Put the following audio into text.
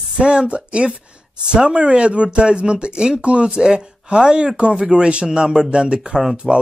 Send if summary advertisement includes a higher configuration number than the current valid.